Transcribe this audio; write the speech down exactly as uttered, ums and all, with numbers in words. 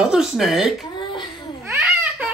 Another snake.